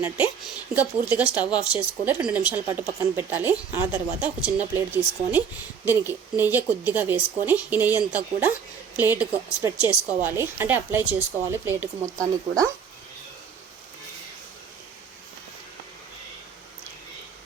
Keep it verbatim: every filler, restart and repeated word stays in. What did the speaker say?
ఇంకా పూర్తిగా stove off చేసుకొని రెండు నిమిషాల పాటు పక్కన పెట్టాలి. ఆ తర్వాత ఒక చిన్న ప్లేట్ తీసుకొని దీనికి నెయ్యి కొద్దిగా వేసుకొని ఈ నెయ్యి అంతా కూడా ప్లేటుకు స్ప్రెడ్ చేసుకోవాలి, అంటే అప్లై చేసుకోవాలి ప్లేటుకు మొత్తాన్ని కూడా.